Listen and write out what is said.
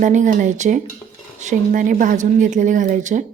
शेंगदाणे घालायचे, शेंगदाणे भाजून घेतलेले घालायचे.